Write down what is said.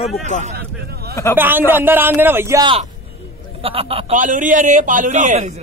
बुक्का। अबे आन दे, अंदर आन देना भैया। पालोरी है रे, पालोरी है।